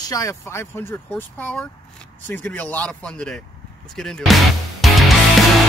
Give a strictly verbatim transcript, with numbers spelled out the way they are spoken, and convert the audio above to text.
Shy of five hundred horsepower. This thing's gonna be a lot of fun today. Let's get into it.